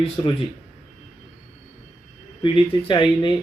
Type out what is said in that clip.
20 रोजी पीडितेच्या आईने.